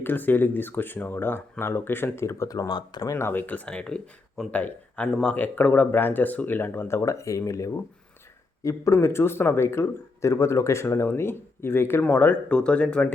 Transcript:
Vehicle సేల్కి తీసుకొచ్చినా కూడా నా లొకేషన్ తిరుపతిలో మాత్రమే నా వెహికల్స్ అనేటివి ఉంటాయి. అండ్ మాకు ఎక్కడ కూడా బ్రాంచెస్ ఇలాంటివంతా కూడా ఏమీ లేవు. ఇప్పుడు మీరు చూస్తున్న వెహికల్ తిరుపతి లొకేషన్లోనే ఉంది. ఈ వెహికల్ మోడల్ 2020.